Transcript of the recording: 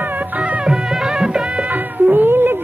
नील।